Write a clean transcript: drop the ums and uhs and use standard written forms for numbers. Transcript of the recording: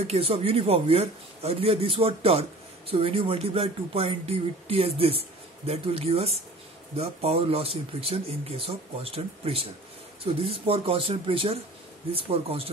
Case of uniform wear, earlier this was torque. So when you multiply 2 pi nt with T as this, that will give us the power loss in friction in case of constant pressure. So this is for constant pressure, this is for constant.